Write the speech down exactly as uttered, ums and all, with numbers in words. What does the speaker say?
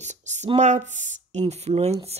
Smart influencer.